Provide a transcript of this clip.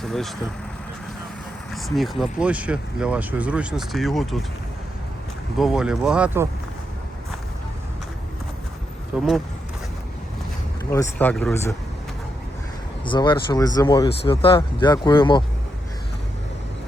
Бачите, сніг на площі для вашої зручності. Його тут доволі багато. Тому ось так, друзі. Завершились зимові свята. Дякуємо.